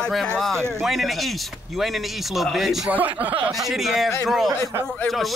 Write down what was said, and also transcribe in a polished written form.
Live. You ain't in the East. You ain't in the East, little bitch. Shitty ass draws.